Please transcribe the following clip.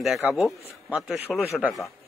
দেখাবো মাত্র 1600 টাকা।